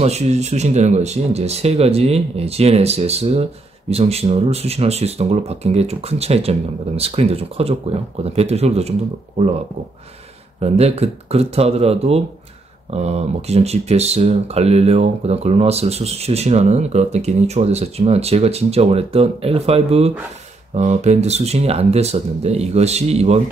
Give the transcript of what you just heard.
수신되는 것이 이제 세 가지 GNSS 위성 신호를 수신할 수 있었던 걸로 바뀐 게 좀 큰 차이점입니다. 그다음에 스크린도 좀 커졌고요. 그다음 배터리 효율도 좀 더 올라갔고. 그런데 그렇다 하더라도 뭐 기존 GPS, 갈릴레오, 그다음 글로나스를 수신하는 그런 어떤 기능이 추가됐었지만 제가 진짜 원했던 L5 밴드 수신이 안 됐었는데 이것이 이번